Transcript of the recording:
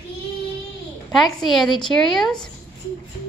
Paxie, are they Cheerios?